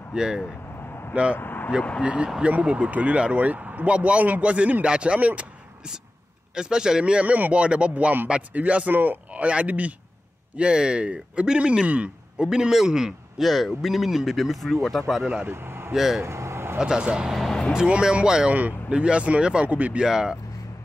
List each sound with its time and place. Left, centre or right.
0.1 s speech: centre
1.3 s speech: left
2.0 s speech: right
6.5 s speech: centre
13.4 s speech: centre
15.4 s a man's voice: right
15.9 s speech: centre
16.2 s vehicle: right
16.7 s speech: centre
17.3 s music: centre
17.7 s speech: centre
18.5 s speech: right
18.9 s speech: right
20.0 s speech: centre